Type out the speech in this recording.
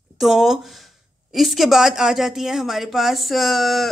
तो इसके बाद आ जाती है हमारे पास।